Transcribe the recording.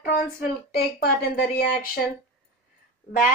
Electrons will take part in the reaction.